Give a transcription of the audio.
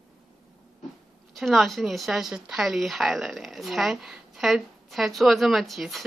陈老师，你实在是太厉害了嘞！才做这么几次。